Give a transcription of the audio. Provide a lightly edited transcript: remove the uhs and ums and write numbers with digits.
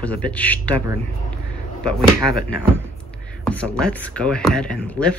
Was a bit stubborn, but we have it now. So let's go ahead and lift.